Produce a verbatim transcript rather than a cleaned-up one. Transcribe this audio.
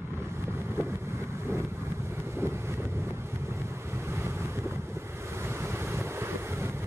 (no speech)